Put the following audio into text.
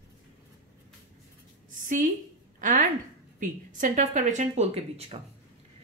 C and P, centre of curvature and pole के बीच का।